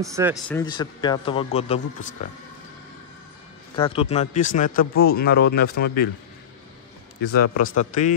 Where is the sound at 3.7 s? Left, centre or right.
Centre.